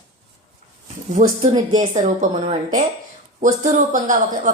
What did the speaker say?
వస్తు నిర్దేశ రూపమును అంటే వస్తు రూపంగా ఒక